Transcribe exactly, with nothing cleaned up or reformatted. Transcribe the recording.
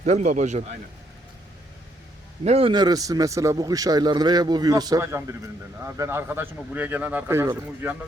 Değil mi babacan? Aynen. Ne önerirsin mesela bu kış aylarında veya bu virüse? Uzak duracağım birbirinden. Ha, ben arkadaşımı buraya gelen arkadaşımı yanına.